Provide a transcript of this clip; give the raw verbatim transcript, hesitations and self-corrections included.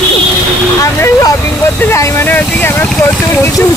আমরা শপিং করতে যাই মানে হচ্ছে কি আমরা প্রচুর কিছু।